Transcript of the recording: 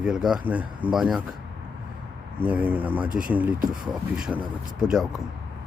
Wielgachny baniak. Nie wiem, ile ma, 10 litrów, opiszę nawet z podziałką.